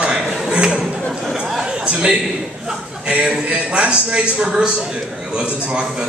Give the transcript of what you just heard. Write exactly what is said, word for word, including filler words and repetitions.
To me. And at last night's rehearsal dinner, I love to talk about